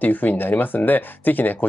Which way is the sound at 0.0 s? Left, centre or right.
Left.